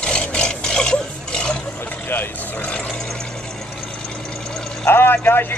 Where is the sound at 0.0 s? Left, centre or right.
Left.